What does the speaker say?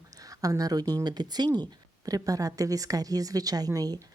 А в народній медицині препарати віскарії звичайної.